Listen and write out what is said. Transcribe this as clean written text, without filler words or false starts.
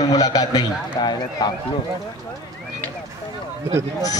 मुलाकात नहीं.